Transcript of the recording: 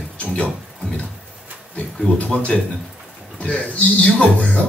존경합니다. 네, 그리고 두 번째는 네, 이 이유가 뭐예요?